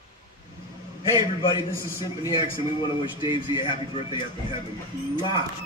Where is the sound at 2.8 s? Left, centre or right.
Centre.